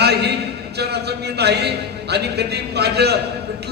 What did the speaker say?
काही विचाराचं मी नाही आणि कधी माझं कुठलं.